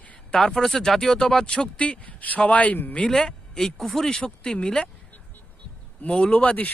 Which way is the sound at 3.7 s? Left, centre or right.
Centre.